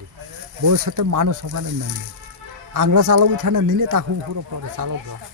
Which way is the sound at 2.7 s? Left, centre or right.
Right.